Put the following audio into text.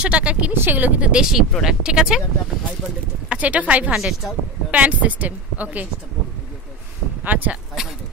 টাকা কিনি, সেগুলো কিন্তু দেশি প্রোডাক্ট, ঠিক আছে? আচ্ছা, এটা 500, প্যান্ট সিস্টেম, ওকে। আচ্ছা।